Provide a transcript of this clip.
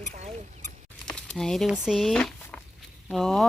ไหนดูซิ โอ้